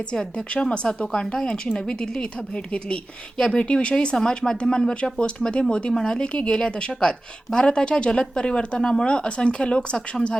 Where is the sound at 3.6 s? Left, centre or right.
Left.